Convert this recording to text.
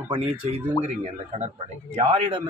பணியை செய்துங்கிறீங்க. அந்த கடற்படை யாரிடம்?